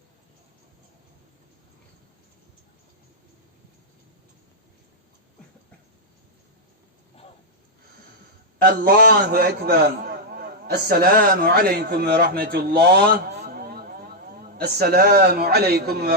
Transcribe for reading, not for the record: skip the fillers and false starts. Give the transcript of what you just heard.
Allahu Ekber. Esselamu Aleyküm ve Rahmetullah. Esselamu Aleyküm ve